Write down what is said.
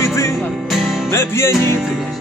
Не п'яніти.